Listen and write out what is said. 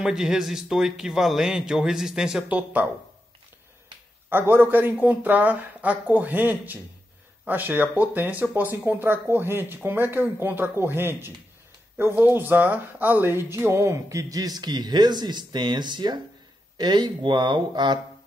De resistor equivalente ou resistência total. Agora eu quero encontrar a corrente. Achei a potência, eu posso encontrar a corrente. Como é que eu encontro a corrente? Eu vou usar a lei de Ohm, que diz que resistência é igual a